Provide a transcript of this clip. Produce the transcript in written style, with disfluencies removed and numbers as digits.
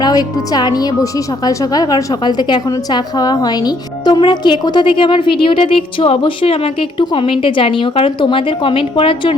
একটু চা নিয়ে বসি সকাল সকাল, কারণ সকাল থেকে এখনও চা খাওয়া হয়নি। তোমরা কে কোথা থেকে আমার ভিডিওটা দেখছো অবশ্যই আমাকে একটু কমেন্টে জানিও, কারণ তোমাদের কমেন্ট পড়ার জন্য।